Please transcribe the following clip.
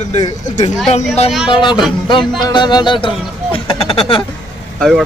അത്.